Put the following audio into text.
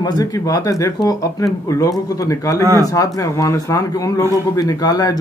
मजे की बात है, देखो अपने लोगों को तो निकाला ही है, साथ में अफगानिस्तान के उन लोगों को भी निकाला है।